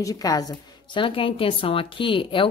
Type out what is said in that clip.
De casa. Sendo que a intenção aqui é o